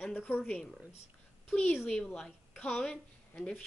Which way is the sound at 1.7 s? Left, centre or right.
Centre.